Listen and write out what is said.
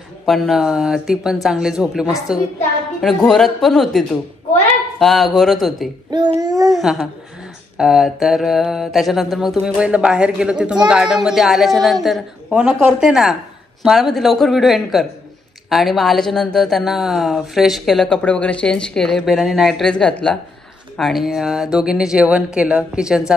पण ती पण चांगली झोपली मस्त आणि घोरत पण होती तू. हा, घोरत होती. हा. तर त्याच्यानंतर मग तुम्ही पहिलं बाहेर गेलो, तिथून मग गार्डनमध्ये आल्याच्या नंतर, हो ना, करते ना, मला मध्ये लवकर व्हिडिओ एंड कर. आणि मग आल्याच्या नंतर त्यांना फ्रेश केलं, कपडे वगैरे चेंज केले, बेलाने नाईट ड्रेस घातला आणि दोघींनी जेवण केलं किचनचा.